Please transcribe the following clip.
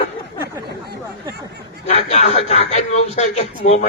કાકા, કાકાની વહુ છે કે મોં.